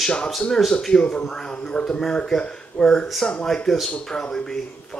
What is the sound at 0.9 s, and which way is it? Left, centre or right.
Speech, left.